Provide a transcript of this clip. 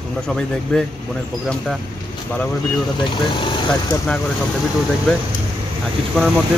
তোমরা সবাই দেখবে বোনের প্রোগ্রামটা, ভালো করে ভিডিওটা দেখবে, সাবস্ক্রাইব না করে সবটা ভিডিও দেখবে। আর কিছুক্ষণের মধ্যে।